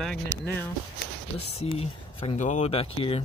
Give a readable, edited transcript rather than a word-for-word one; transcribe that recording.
Magnet now. Let's see if I can go all the way back here.